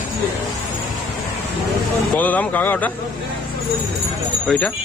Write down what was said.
কত দাম কাকা ওটা? ওইটা?